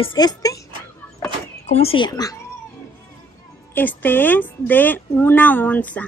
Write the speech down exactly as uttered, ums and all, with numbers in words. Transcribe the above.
Es este, ¿cómo se llama? Este es de una onza.